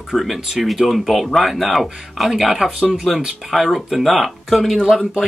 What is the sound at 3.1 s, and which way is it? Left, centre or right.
Speech, centre.